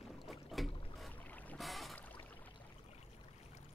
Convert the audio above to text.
(no speech)